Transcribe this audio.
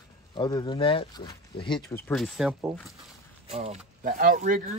Other than that, the hitch was pretty simple. The outriggers.